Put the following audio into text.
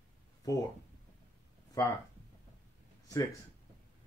4, 5, 6.